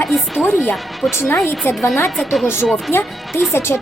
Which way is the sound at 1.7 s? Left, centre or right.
Left.